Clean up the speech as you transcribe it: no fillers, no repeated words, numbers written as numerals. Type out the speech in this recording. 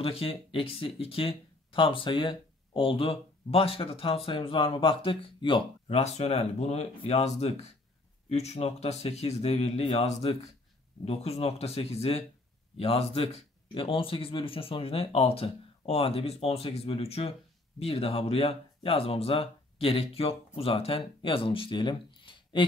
Buradaki eksi 2 tam sayı oldu. Başka da tam sayımız var mı? Baktık. Yok. Rasyonel bunu yazdık. 3.8 devirli yazdık. 9.8'i yazdık. 18 bölü 3'ün sonucu ne? 6. O halde biz 18 bölü 3'ü bir daha buraya yazmamıza gerek yok. Bu zaten yazılmış diyelim.